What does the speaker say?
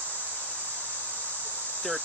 They're